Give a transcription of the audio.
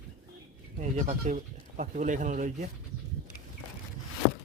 এই যে পাখিগুলো এখানে রয়েছে।